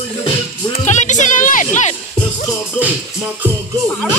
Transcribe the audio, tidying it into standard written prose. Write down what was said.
Come in, this is the light, light.